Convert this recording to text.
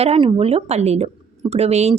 నువ్వులు, పల్లీలు. ఇప్పుడు.